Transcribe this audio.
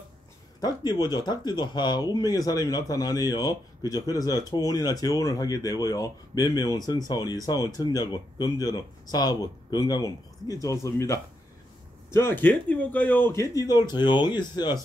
닭띠 보죠. 닭띠도 운명의 사람이 나타나네요. 그죠? 그래서 초혼이나 재혼을 하게 되고요. 매매운, 성사운, 이사운, 청약운, 금전운, 사업운, 건강운 모든 게 좋습니다. 자, 개띠 볼까요? 개띠도 조용히.